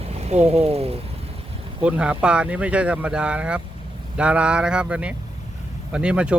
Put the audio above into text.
โอ้โห คนหาปลานี่ไม่ใช่ธรรมดานะครับ ดารานะครับวันนี้มาชม